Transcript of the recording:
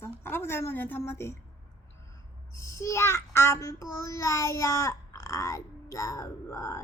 할아버지 할머니한테 한마디. 시야 안 보여요. 안 나와요.